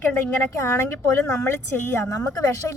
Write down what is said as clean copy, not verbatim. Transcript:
ഇങ്ങനെയൊക്കെ ആണെങ്കിൽ പോലും നമ്മൾ ചെയ്യുക. നമുക്ക് വിഷം.